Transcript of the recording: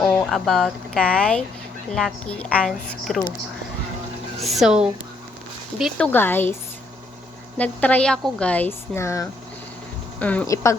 About kay Lucky Unscrew. So, dito guys, nagtry ako guys na ipag